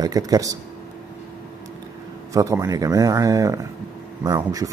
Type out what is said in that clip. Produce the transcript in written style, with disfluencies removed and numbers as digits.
كانت كارثة. فطبعا يا جماعة معهمش.